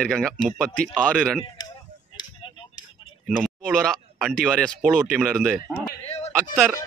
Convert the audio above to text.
இருக்காங்க. 36 ரன். இன்னும் போலரா அன்டி வாரியர்ஸ் போலூர் டீம்ல இருந்து அக்தர்.